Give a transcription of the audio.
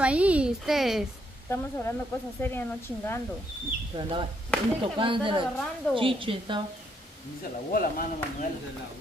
Ahí, ustedes. Estamos hablando cosas serias, no chingando. Pero andaba tocando la chiche, estaba. Ni se lavó la mano, Manuel.